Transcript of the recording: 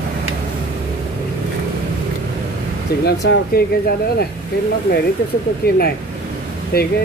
Chỉnh làm sao khi cái giá đỡ này, cái móc này đến tiếp xúc với kim này thì cái.